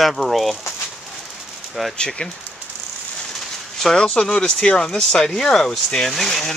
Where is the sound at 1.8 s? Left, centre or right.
Centre.